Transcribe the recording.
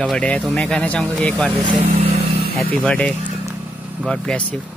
का बर्थडे है, तो मैं कहना चाहूँगा कि एक बार फिर से happy birthday, God bless you.